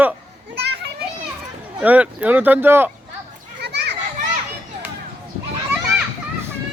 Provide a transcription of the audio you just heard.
열우 던져.